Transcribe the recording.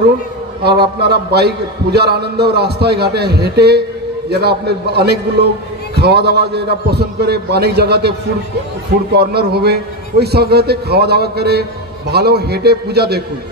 করুন। আর আপনারা বাইক পূজার আনন্দ রাস্তায় ঘাটে হেঁটে, যেটা আপনার অনেকগুলো খাওয়া দাওয়া যেটা পছন্দ করে, অনেক জায়গাতে ফুড কর্নার হবে, ওই জায়গাতে খাওয়া দাওয়া করে ভালো হেঁটে পূজা দেখুন।